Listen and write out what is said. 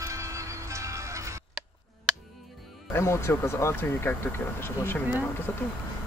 Emóciók, az arcmimikák tökéletesek, azon semmit nem változtatunk.